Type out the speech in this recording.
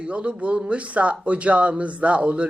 Yolu bulmuşsa ocağımızda olur.